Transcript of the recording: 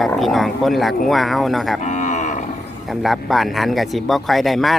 พี่น้องคนหลักงัวเฮาเนาะครับ สำหรับบ้านหันก็สิบ่ค่อยได้มา